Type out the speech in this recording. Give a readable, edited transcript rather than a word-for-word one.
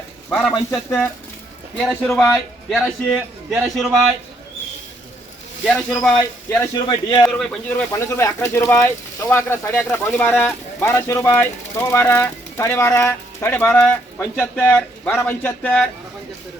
1275, 1300 रुपये, 1300, 1300 रुपये, 1300 रुपये, 1300 रुपये, डी रुपये, 25 रुपये, 50 रुपये, 1100 रुपये, 11.25, 11.30, 11.30, 11.45, 1200 रुपये, 12.25, 12.30, 12.30, 75, 1275.